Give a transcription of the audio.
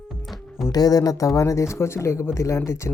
ఉంటే ఏదైనా తవానే తీసుకోవచ్చు, లేకపోతే ఇలాంటి చిన్న.